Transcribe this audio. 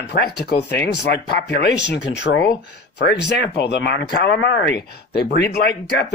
Practical things like population control. For example, the Mon Calamari. They breed like guppies.